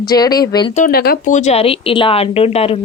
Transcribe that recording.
JD వెళ్తుండగా పూజారి ఇలా అంటుంటారు.